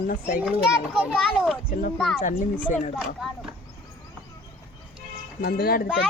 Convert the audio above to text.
Cycle కొన్నాను friends. చిన్నప్పటి నుంచి అన్ని మిస్ అయినాడు పాపం. నందుగాడిది.